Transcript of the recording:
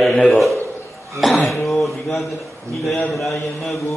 ယနကို ဒီဃကာယသဒ္ဒါယနကို။